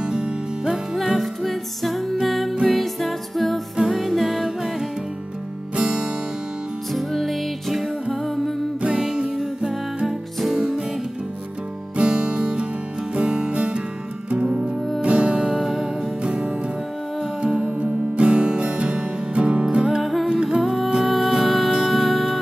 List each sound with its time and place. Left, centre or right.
0.0 s music: centre
0.9 s music: centre
3.7 s music: centre
5.8 s music: right
6.9 s music: centre
7.7 s music: centre
10.0 s music: centre
12.0 s music: right
15.5 s music: centre
16.2 s music: right
20.0 s music: centre